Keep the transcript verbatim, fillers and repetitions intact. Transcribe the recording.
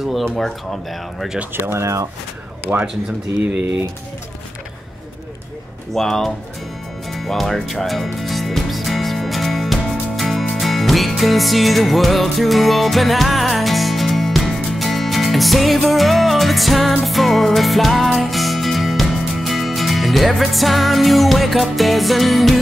A little more calm down. We're just chilling out, watching some T V while, while our child sleeps peacefully. We can see the world through open eyes and savor all the time before it flies. And every time you wake up, there's a new